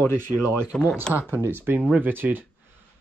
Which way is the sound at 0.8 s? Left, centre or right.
Centre.